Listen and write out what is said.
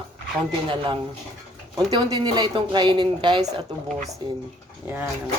Konti na lang. Unti-unti nila itong kainin, guys, at ubusin. Yan.